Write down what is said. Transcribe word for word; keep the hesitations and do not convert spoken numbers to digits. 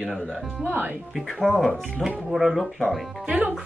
You know that. Why? Because look what I look like. You look